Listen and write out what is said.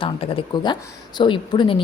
ఉంటా కదా ఎక్కువగా. సో ఇప్పుడు నేను.